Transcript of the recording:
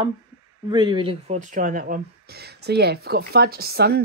I'm really, really looking forward to trying that one. So yeah, we've got fudge sundae.